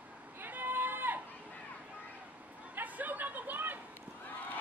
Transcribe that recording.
Get it! That's shoe number one!